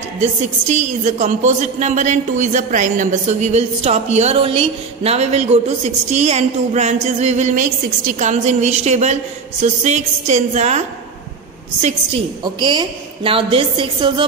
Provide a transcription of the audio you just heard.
This 60 is a composite number and 2 is a prime number. So we will stop here only. Now we will go to 60 and 2 branches we will make. 60 comes in which table? So 6 tens are 60. Okay. Now this 6 also